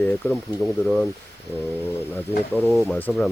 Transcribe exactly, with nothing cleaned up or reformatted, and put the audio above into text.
그런 품종들은 어, 나중에 따로 말씀을.